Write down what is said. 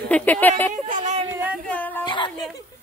Aquí está la evidencia de la uña.